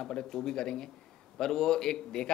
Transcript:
पड़े तो भी करेंगे, पर वो एक देखा।